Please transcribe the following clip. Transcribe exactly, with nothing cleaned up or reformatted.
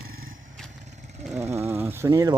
Sunil.